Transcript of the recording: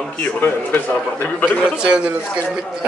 Anch'io, questa è la parte più bella. Creazione dello schermettino.